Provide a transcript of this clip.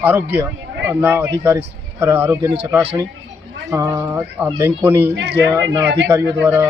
આરોગ્યના અધિકારી દ્વારા આરોગ્યની ચકાસણી, આ બેન્કોની ના અધિકારીઓ દ્વારા.